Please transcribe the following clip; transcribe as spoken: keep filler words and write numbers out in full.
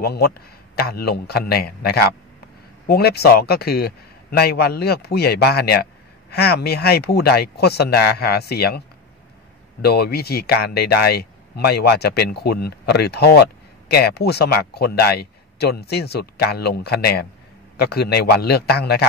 ว่างดการลงคะแนนนะครับ วงเล็บสองก็คือในวันเลือกผู้ใหญ่บ้านเนี่ยห้ามมิให้ผู้ใดโฆษณาหาเสียง โดยวิธีการใดๆไม่ว่าจะเป็นคุณหรือโทษแก่ผู้สมัครคนใดจนสิ้นสุดการลงคะแนน ก็คือในวันเลือกตั้งนะครับ